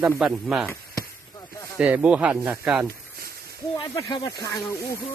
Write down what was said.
Dam ban ma. Te bu han na kan.